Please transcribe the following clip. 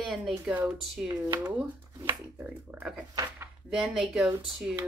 Then they go to, let me see, 34, okay. Then they go to